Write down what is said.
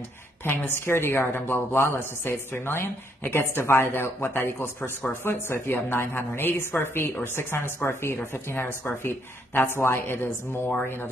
paying the security guard and blah, blah, blah. Let's just say it's 3 million. It gets divided out what that equals per square foot. So if you have 980 square feet or 600 square feet or 1,500 square feet, that's why it is more, you know,